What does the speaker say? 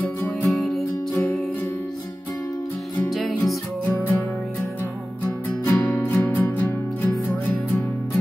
I've waited days, days for you, for you.